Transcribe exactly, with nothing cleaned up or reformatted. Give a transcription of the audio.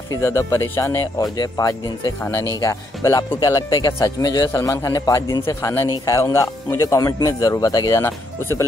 ज़्यादा परेशान है और जो है पाँच दिन से खाना नहीं खाया। बल आपको क्या लगता है, क्या सच में जो है सलमान खान ने पाँच दिन से खाना नहीं खाया होगा? मुझे कमेंट में ज़रूर बता के जाना। उससे पहले।